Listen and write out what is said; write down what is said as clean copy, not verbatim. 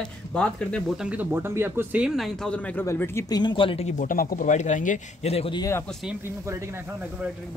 बात करते हैं बॉटम की, तो बॉटम भी आपको same 9000 micro velvet की प्रीमियम क्वालिटी की बॉटम आपको प्रोवाइड कराएंगे। ये देखो दीजिए, आपको same premium quality की 9000 माइक्रो वेलवेट की।